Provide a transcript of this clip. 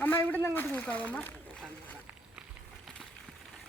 അമ്മ ഇവിടുന്ന് അങ്ങോട്ട് നോക്കാമോ അമ്മ?